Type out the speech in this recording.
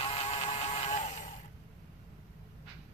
(no speech)